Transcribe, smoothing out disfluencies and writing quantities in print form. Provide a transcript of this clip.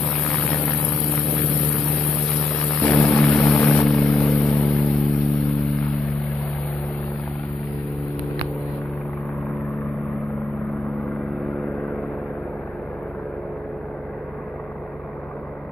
(no speech)